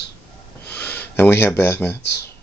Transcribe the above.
And we have bath mats.